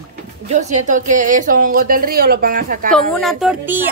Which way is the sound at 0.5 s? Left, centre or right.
Right.